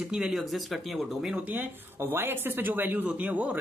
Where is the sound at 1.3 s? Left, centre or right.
Right.